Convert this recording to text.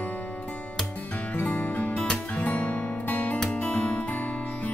(no speech)